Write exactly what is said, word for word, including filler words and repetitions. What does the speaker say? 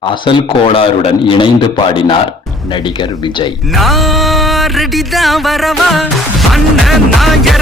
அசல் கோளாறுடன் இணைந்து பாடினார் நடிகர் விஜய். நான் ரெடிதான் வரவா அண்ணன் நான்.